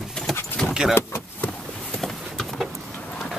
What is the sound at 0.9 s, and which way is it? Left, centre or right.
Vehicle, left.